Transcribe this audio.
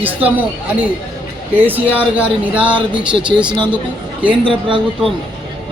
ఇస్తాము అని కేసీఆర్ గారి నిరాహార దీక్ష చేసినందుకు కేంద్ర ప్రభుత్వం.